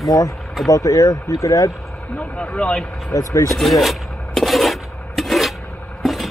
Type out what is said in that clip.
More about the air you could add? No, not really. That's basically it.